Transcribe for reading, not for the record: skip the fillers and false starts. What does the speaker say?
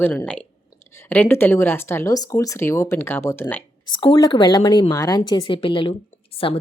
రెండు తెలుగు రాష్ట్రాల్లో schools reopen కాబోతున్నాయి. స్కూళ్లకు వెళ్లమని మారాన్ చేసే పిల్లలు, సముద్ర.